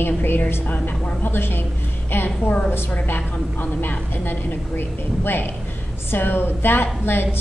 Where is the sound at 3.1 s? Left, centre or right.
Left.